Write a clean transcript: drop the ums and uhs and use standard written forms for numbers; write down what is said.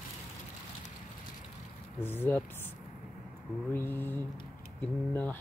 Zups. Re.